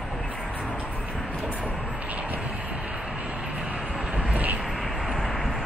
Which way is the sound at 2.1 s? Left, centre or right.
Right.